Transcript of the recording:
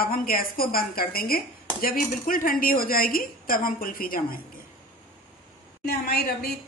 अब हम गैस को बंद कर देंगे। जब ये बिल्कुल ठंडी हो जाएगी तब हम कुल्फी जमाएंगे। हमारी रबड़ी।